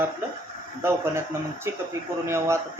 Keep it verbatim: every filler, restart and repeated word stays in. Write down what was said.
आपलं दवाखान्यातनं मग चेकअप हे करून यावं आता.